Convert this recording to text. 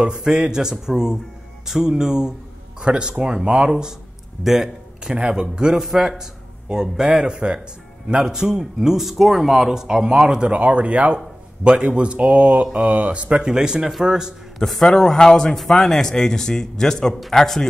So the Fed just approved two new credit scoring models that can have a good effect or a bad effect. Now, the two new scoring models are models that are already out, but it was all speculation at first. The Federal Housing Finance Agency just actually